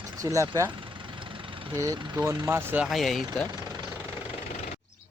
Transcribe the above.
चिलाप्या हे दोन मासं आहे इथं.